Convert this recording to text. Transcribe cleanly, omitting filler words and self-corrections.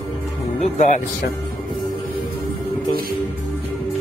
Йду далі. Тут.